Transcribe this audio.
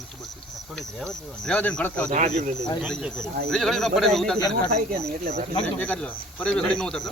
થોડીક રહેવા દેવાની. રહેવા દે ને, કડક થવા દે. રેજો ઘડી નો પરેશ ઉતારતા. ખાય કે નહીં એટલે પછી. એક જ લો. પરેશ ઘડી નો ઉતારતા.